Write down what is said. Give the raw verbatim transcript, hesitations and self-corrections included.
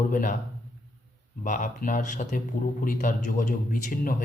করবে না বা আপনার সাথে পুরোপুরি তার যোগাযোগ বিচ্ছিন্ন হয়ে।